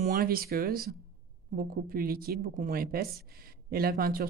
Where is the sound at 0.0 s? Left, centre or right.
Right.